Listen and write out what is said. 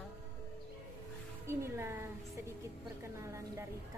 Inilah sedikit perkenalan dari